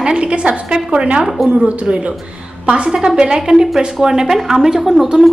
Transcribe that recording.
চ্যানেলটিকে সাবস্ক্রাইব করে নেওয়ার অনুরোধ রইল। পাশে থাকা বেল আইকনটি প্রেস করে নেবেন। আমি যখন নতুন